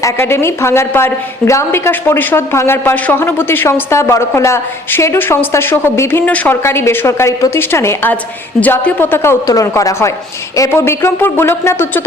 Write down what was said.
Academy, Bhangarpar গ্রাম বিকাশ পরিষদ, ভাঙারপাড় সহানুভূতি সংস্থা, বড়খোলা শেডু সংস্থা সহ বিভিন্ন সরকারি বেসরকারি প্রতিষ্ঠানে আজ জাতীয় পতাকা উত্তোলন করা হয়। এরপর বিক্রমপুর গোলকনাথ উচ্চতর